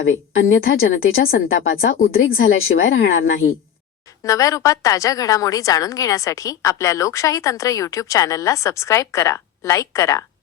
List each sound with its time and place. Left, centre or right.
0.0 s a woman's voice: left
2.0 s speech: left
2.4 s a woman's voice: left
4.2 s a woman's voice: centre